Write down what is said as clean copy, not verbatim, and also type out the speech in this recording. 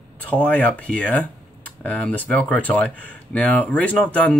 tie up here, this Velcro tie. Now, the reason I've done